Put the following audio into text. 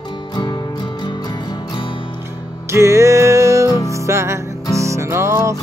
Give thanks in all.